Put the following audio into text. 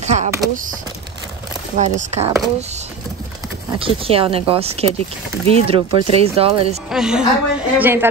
Cabos, vários cabos. Aqui que é o negócio que é de vidro por 3 dólares. Gente,